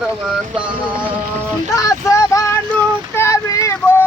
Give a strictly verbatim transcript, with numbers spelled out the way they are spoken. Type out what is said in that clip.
दास भानू कवी.